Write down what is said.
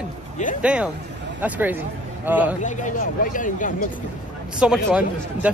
Yeah. Damn, that's crazy. Black guy, white guy, and got Mexican. So much fun.